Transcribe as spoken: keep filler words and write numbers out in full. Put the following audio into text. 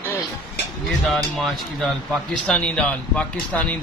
ये दाल माश की दाल, पाकिस्तानी दाल, पाकिस्तानी।